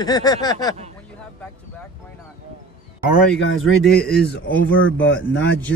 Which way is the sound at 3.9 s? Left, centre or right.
Left.